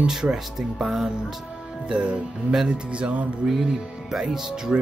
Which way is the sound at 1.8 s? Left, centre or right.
Right.